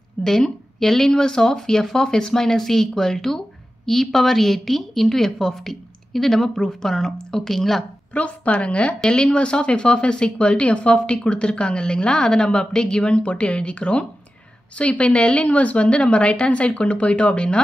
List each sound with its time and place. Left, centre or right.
0.2 s speech: centre
8.1 s a woman's voice: left